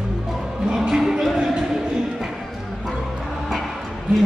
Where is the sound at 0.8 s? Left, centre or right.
Centre.